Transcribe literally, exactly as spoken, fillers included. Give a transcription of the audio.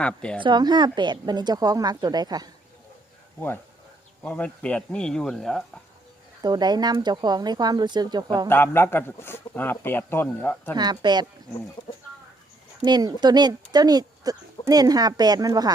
ห้าแปด สองห้าแปดบัดนี้เจ้าของมักตัวใดค่ะ โอ้ยว่ามันแปดมีอยู่นั่นแหล้ว ตัวใดนำเจ้าของในความรู้สึกเจ้าของ ตามรักกันห้าแปดต้นเนี่ยท่าน ห้าแปด อืม เน้นตัวเน้นเจ้านี่เน้นห้าแปดมันบ่ค่ะ